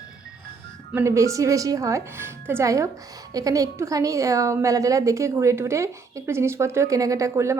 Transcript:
মানে বেশি বেশি হয়। তো যাই হোক, এখানে একটুখানি মেলা টেলা দেখে ঘুরে টুরে একটু জিনিসপত্র কেনাকাটা করলাম।